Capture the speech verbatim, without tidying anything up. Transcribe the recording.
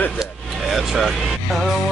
Yeah, I try.